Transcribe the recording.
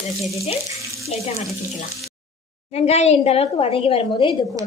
சேர்த்துட்டு லைட்டாக வதக்கிக்கலாம். வெங்காயம் இந்த அளவுக்கு வதங்கி வரும்போது இது கூட.